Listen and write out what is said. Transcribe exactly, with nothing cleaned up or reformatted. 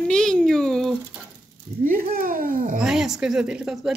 Ninho! Yeah. Ai, as coisas dele tá tudo.